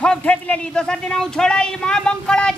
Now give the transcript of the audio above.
खूब ठेक लेली। दोसर दिना उ छोड़ा ई मां मंकड़ा।